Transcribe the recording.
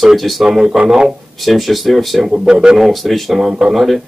Подписывайтесь на мой канал. Всем счастливо, всем goodbye. До новых встреч на моем канале.